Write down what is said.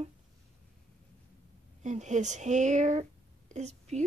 And his hair is beautiful.